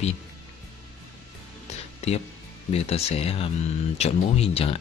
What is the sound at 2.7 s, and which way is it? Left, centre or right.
Speech, left.